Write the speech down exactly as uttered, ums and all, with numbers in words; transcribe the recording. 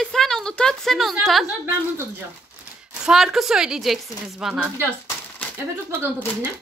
Sen onu tat, sen onu tat. Sen bunu tat, ben bunu tadacağım. Farkı söyleyeceksiniz bana. Bakacağız. Efe tut bakalım paketini.